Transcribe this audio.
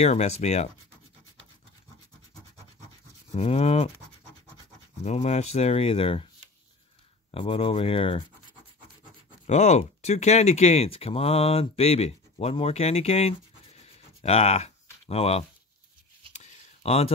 Here messed me up. No, no match there either. How about over here? Oh, two candy canes. Come on, baby. One more candy cane. Ah, oh well. On to